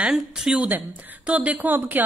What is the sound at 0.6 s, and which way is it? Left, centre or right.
A woman's voice, right.